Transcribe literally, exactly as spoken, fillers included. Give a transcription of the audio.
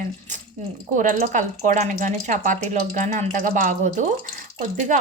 కూరల్లో కలుపుకోవడానికి కానీ చపాతీలోకి కానీ అంతగా బాగోదు. కొద్దిగా.